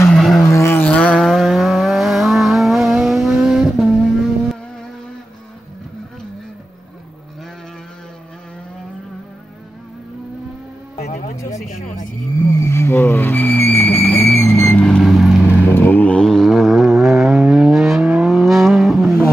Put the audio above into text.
Des voitures, c'est chiant aussi. Ouais.